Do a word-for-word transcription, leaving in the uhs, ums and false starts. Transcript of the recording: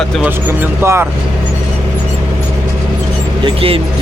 Ваш коментар. Який.